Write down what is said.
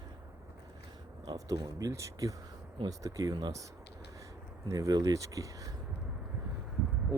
Автомобільчиків. Ось такий у нас невеличкий.